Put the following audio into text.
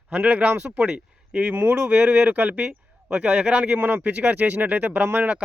100 grams పొడి. ఇవి మూడు వేరు వేరు కలిపి ఒక ఎకరానికి మనం పిచికారి చేసినట్లయితే బ్రహ్మాండ.